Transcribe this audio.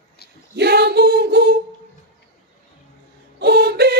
Ya Mungu. Ombi.